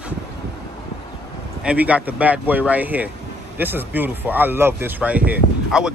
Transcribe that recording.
And we got the bad boy right here. This is beautiful. I love this right here. I would